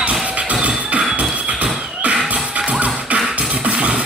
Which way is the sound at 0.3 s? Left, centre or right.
Right.